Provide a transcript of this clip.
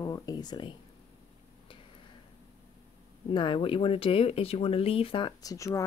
More easily. Now what you want to do is you want to leave that to dry.